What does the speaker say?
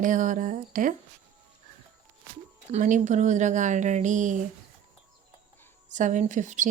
ಹೊರಟೆ. ಮನೆಗೆ ಬರೋದ್ರಾಗ ಆಲ್ರೆಡಿ 7:15.